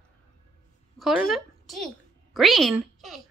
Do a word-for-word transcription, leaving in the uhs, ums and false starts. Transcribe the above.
What color is it? G. Green?